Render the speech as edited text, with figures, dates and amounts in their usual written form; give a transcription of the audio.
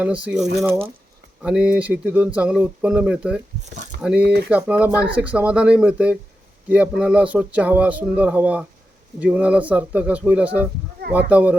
मानसिक योजना हवा आणि शेतीतून चांगलं उत्पन्न मिळतं आहे आणि एक आपणाला मानसिक समाधानही मिळतं आहे की आपणाला स्वच्छ हवा, सुंदर हवा, जीवनाला सार्थक होईल असं वातावरण.